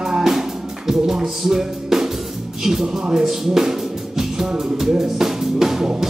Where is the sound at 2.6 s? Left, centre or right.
Centre.